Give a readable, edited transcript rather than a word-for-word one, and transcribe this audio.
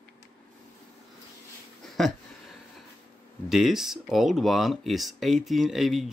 This old one is 18 AVG.